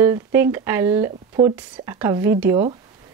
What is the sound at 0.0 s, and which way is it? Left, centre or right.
Speech, centre.